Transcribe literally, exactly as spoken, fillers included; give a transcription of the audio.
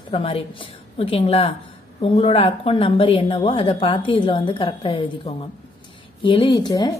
மாதிரி, ஓகேங்களா? உங்களோட அக்கௌண்ட் நம்பர் என்னவோ அதை பார்த்து இதில் வந்து கரெக்டாக எழுதிக்கோங்க. எழுதிட்டு.